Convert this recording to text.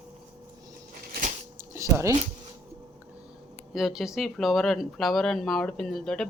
Sorry, ఇది వచ్చేసి flower and మామిడి పిందులతోటి.